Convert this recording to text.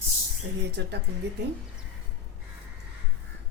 तर हे याच्यात टाकून घेते.